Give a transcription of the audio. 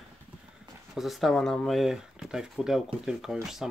Pozostała nam tutaj w pudełku tylko już sama.